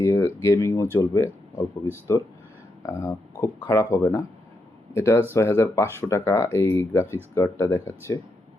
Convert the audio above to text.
গেমিংও চলবে অল্প বিস্তর, খুব খারাপ হবে না। এটা 6500 টাকা এই গ্রাফিক্স কার্ডটা দেখাচ্ছে।